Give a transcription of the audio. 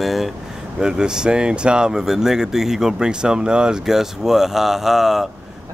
Man. At the same time, if a nigga think he gonna bring something to us, guess what? Ha ha.